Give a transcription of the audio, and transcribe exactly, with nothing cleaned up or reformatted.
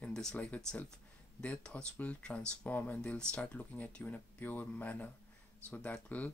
in this life itself, their thoughts will transform and they'll start looking at you in a pure manner. So that will